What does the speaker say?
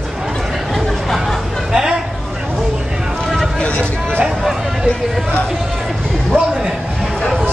Eh? Eh? Rolling it.